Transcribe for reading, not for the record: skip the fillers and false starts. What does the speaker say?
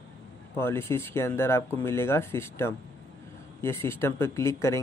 Policies के अंदर आपको मिलेगा सिस्टम। ये सिस्टम पे क्लिक करेंगे।